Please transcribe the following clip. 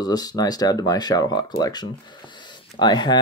This is nice to add to my Shadowhawk collection. I